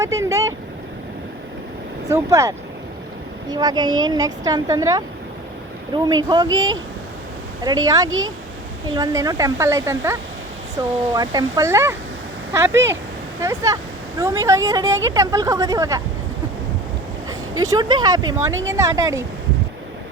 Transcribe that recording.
ಇವತ್ತಿನ day super. ಇವಾಗ ಏನು ನೆಕ್ಸ್ಟ್ ಅಂತಂದ್ರೆ ರೂಮಿಗೆ ಹೋಗಿ ರೆಡಿಯಾಗಿ, ಇಲ್ಲಿ ಒಂದೇನೋ ಟೆಂಪಲ್ ಐತಂತ. ಸೊ ಆ ಟೆಂಪಲ್ ಹ್ಯಾಪಿ ನಮಸ್ತ. ರೂಮಿಗೆ ಹೋಗಿ ರೆಡಿಯಾಗಿ ಟೆಂಪಲ್ಗೆ ಹೋಗೋದು ಇವಾಗ. You should be happy. ಮಾರ್ನಿಂಗಿಂದ ಆಟ ಆಡಿ.